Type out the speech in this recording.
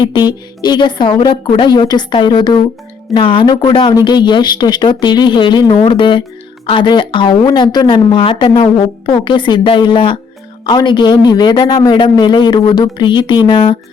ರೀತಿ ಈಗ ಸೌರಭ್ ಕೂಡ ಯೋಚಿಸ್ತಾ ಇರೋದು. ನಾನು ಕೂಡ ಅವನಿಗೆ ಎಷ್ಟೆಷ್ಟೋ ತಿಳಿ ಹೇಳಿ ನೋಡ್ದೆ, ಆದ್ರೆ ಅವನಂತೂ ನನ್ನ ಮಾತನ್ನ ಒಪ್ಪೋಕೆ ಸಿದ್ಧ ಇಲ್ಲ. ಅವನಿಗೆ ನಿವೇದನಾ ಮೇಡಮ್ ಮೇಲೆ ಇರುವುದು ಪ್ರೀತಿನ.